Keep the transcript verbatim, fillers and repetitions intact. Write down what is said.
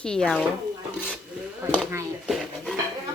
ขียว ขอยอยากให้